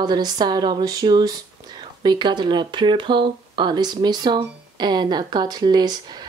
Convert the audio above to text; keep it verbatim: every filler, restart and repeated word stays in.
On the side of the shoes, we got the purple, uh, this missile, and I got this.